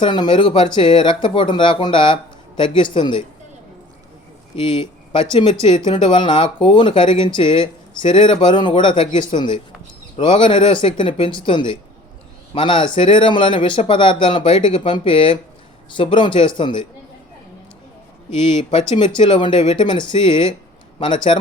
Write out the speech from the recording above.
మెరుగుపరిచి రక్తపోటును రాకుండా తగ్గిస్తుంది. ఈ పచ్చిమిర్చి తినుట వలన కొవ్వును కరిగించి శరీర బరువును కూడా తగ్గిస్తుంది. రోగనిరోధక శక్తిని పెంచుతుంది. మన శరీరంలోని విష పదార్థాలను బయటికి పంపి శుభ్రం చేస్తుంది. ఈ పచ్చిమిర్చిలో ఉండే విటమిన్ సి మన చర్మ.